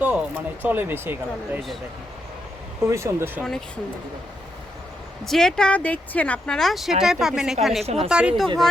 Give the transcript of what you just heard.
তো মানে চলে বেশি এই কালারটা। এই যে দেখেন, খুবই সুন্দর সুন্দর। অনেক সুন্দর। যেটা দেখছেন আপনারা সেটাই পাবেন এখানে, প্রতারিত হওয়ার।